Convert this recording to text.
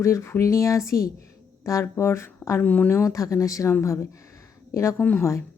ফুল নিয়ে আসি, তারপর আর মনেও থাকে না সেরমভাবে, এরকম হয়।